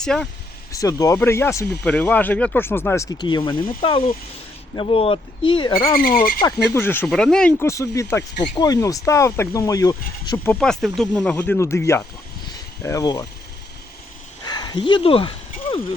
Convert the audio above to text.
Все добре, я собі переважив, я точно знаю, скільки є в мене металу. Вот. І рано, так не дуже, щоб раненько собі, так спокійно встав, так думаю, щоб попасти в Дубно на годину 9. Вот. Їду, ну,